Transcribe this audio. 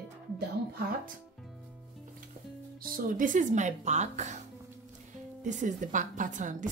Down part. So this is my back. This is the back pattern. This